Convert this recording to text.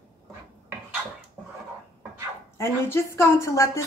And you're just going to let this